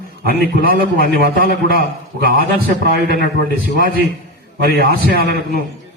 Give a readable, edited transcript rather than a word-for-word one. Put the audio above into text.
అన్ని కులాలకు అన్ని మతాలకు కూడా ఒక ఆదర్శప్రాయుడైనటువంటి శివాజీ మరి ఆశయాలను.